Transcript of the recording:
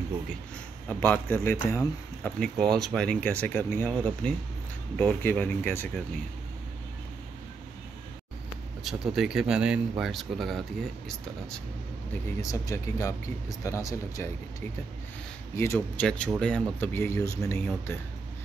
होगी। अब बात कर लेते हैं हम अपनी कॉल्स वायरिंग कैसे करनी है और अपनी डोर की वायरिंग कैसे करनी है। अच्छा, तो देखिए मैंने इन वायर्स को लगा दिए इस तरह से। देखिए ये सब जैकिंग आपकी इस तरह से लग जाएगी, ठीक है। ये जो जैक छोड़े हैं मतलब ये यूज़ में नहीं होते।